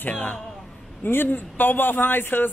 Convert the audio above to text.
钱啊？你包包放在车。